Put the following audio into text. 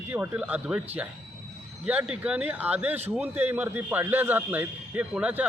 ती हॉटेल अद्वैतची आहे. या ठिकाणी आदेश होऊन त्या इमारती पाडल्या जात नाहीत, हे कोणाच्या?